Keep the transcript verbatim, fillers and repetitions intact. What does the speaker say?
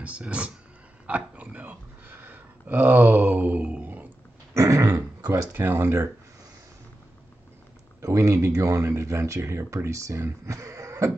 Is. I don't know. Oh, quest calendar. We need to go on an adventure here pretty soon.